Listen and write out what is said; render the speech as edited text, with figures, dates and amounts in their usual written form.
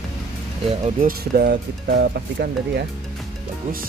Ya, audio sudah kita pastikan tadi ya, bagus.